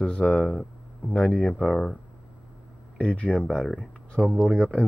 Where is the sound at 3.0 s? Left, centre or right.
Left.